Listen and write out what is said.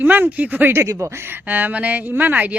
কিমান কি কৰি থাকিব, মানে ইমান আইডিয়া।